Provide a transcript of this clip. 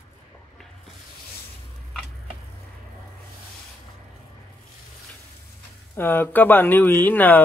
Các bạn lưu ý là.